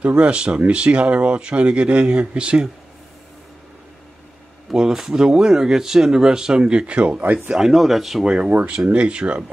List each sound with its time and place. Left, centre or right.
0.0 s speech: right
4.7 s speech: centre
7.5 s speech: centre
8.5 s speech: right